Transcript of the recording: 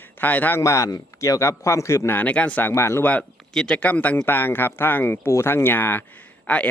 ถ่ายทางบ้านเกี่ยวกับความคืบหน้าในการสร้างบ้านหรือว่ากิจกรรมต่างๆ ครับทางปู่ทางย่าอา